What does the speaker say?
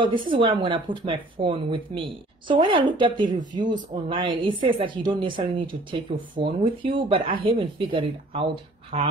So this is where I'm gonna put my phone with me. So when I looked up the reviews online, it says that you don't necessarily need to take your phone with you, but I haven't figured it out how.